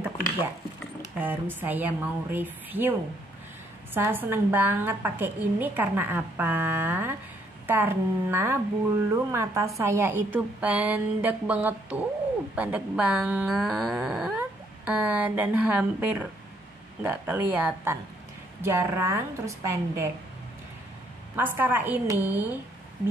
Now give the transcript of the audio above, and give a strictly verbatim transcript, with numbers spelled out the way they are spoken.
Ketiga, baru saya mau review. Saya seneng banget pakai ini karena apa? Karena bulu mata saya itu pendek banget tuh, pendek banget, uh, dan hampir nggak kelihatan, jarang terus pendek. Maskara ini.